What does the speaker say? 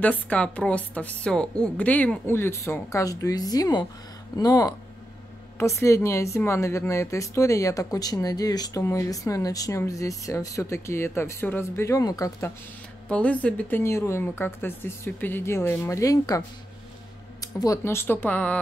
Доска просто все. Греем улицу каждую зиму, но последняя зима, наверное, эта история. Я так очень надеюсь, что мы весной начнем здесь все-таки это все разберем и как-то полы забетонируем, и как-то здесь все переделаем маленько. Вот, но что по